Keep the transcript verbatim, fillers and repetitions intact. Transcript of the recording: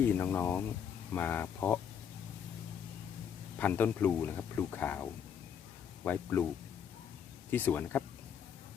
น้องๆมาเพาะ พันธุ์ต้นพลูนะครับพลูขาว ไว้ปลูก ที่สวนนะครับ